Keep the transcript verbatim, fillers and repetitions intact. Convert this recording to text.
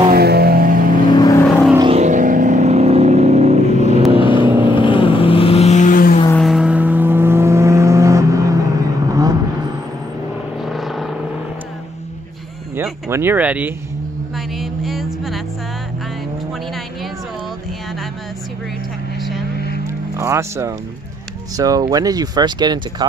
Yep, when you're ready. My name is Vanessa. I'm twenty-nine years old and I'm a Subaru technician. Awesome. So when did you first get into